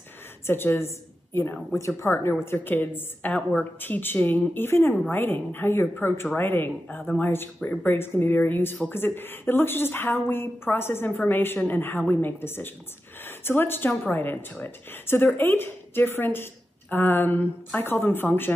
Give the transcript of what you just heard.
such as, you know, with your partner, with your kids, at work, teaching, even in writing, how you approach writing, the Myers-Briggs can be very useful because it looks at just how we process information and how we make decisions. So let's jump right into it. So there are 8 different, I call them functions.